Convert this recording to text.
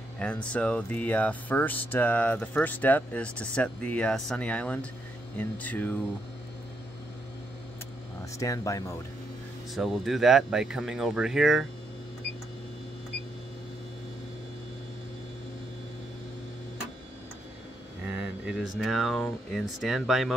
And so the first step is to set the Sunny Island into standby mode. So we'll do that by coming over here. And it is now in standby mode.